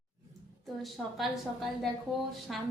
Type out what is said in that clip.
তো সকাল সকাল দেখো স্নান।